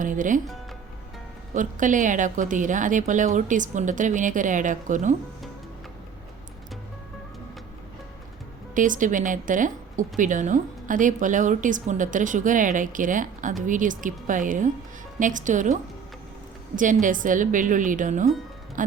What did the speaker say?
ಇದ್ರೆ ಒರ್ಕಲೆ ಆ್ಯಡ್ ಹಾಕೋತೀರ. ಅದೇ ಪೋಲೆ 1 tea spoon ಹತ್ರ ವಿನೆಗರ್ ಆ್ಯಡ್ ಹಾಕೋನು. ಟೇಸ್ಟ್ ಬೆನ್ನ ಉಪ್ಪಿಡೋನು. ಅದೇ ಪೋಲೆ 1 ಟೀ ಸ್ಪೂನ್ ಹತ್ರ ಶುಗರ್ ಆ್ಯಡ್ ಹಾಕಿರೆ, ಅದು ವೀಡಿಯೋ ಸ್ಕಿಪ್ ಆಯಿರು. ನೆಕ್ಸ್ಟ್ ಅವರು ಜೆಂಡೆಸಲ್ ಬೆಳ್ಳುಳ್ಳಿ ಇಡೋನು.